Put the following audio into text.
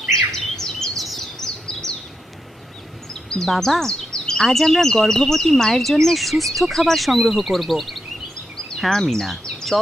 বাবা, আজ আমরা গর্ভবতী মায়ের জন্য সুস্থ খাবার সংগ্রহ করব। হ্যাঁ মিনা।